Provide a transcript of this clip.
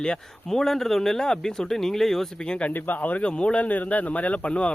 இல்லையா? மூளைன்றது ஒன்றும் இல்லை அப்படின்னு சொல்லிட்டு நீங்களே யோசிப்பீங்க. கண்டிப்பாக அவருக்கு மூளைன்னு இருந்தால் இந்த மாதிரியெல்லாம் பண்ணுவாங்க.